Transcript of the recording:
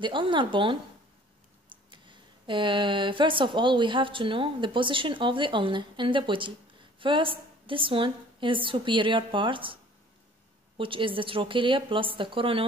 The ulnar bone, first of all, we have to know the position of the ulna in the body. First, this one is superior part, which is the trochlea plus the coronoid.